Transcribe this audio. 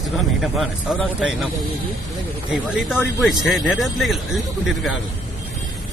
இனமான சௌராஷ்டிரா இனம் நீ வழி தவறி போய் நிறைய பிள்ளைகள் அழிந்து கொண்டிருக்கிறார்கள்.